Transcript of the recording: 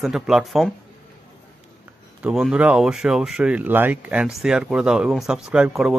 Centre platform. তো বন্ধুরা, অবশ্যই অবশ্যই like and share করে দাও এবং সাবস্ক্রাইব করো।